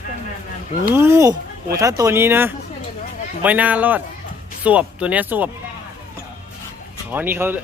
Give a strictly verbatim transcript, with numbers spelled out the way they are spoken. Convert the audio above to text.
โอ้โหถ้าตัวนี้นะ ไม่น่ารอด สวบตัวเนี้ยสวบ อ๋อ นี่เขา